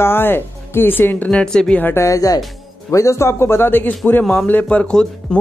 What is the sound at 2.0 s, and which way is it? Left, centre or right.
Speech, left.